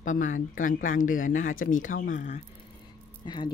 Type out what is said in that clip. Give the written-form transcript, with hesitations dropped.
ประมาณกลางกลางเดือนนะคะ จะมีเข้ามานะคะ